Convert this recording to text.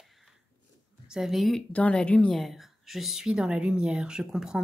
Vous avez eu dans la lumière. Je suis dans la lumière, je comprends.